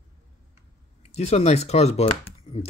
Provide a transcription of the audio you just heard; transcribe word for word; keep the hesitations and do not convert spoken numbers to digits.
These are nice cards, but